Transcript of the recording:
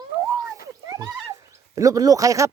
ลูกเป็นลูกใครครับ